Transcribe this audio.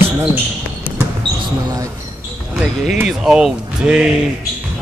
Smell it. Smell like. Nigga, he's OD.